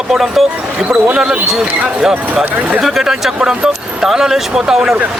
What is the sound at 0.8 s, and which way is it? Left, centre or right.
Speech, centre.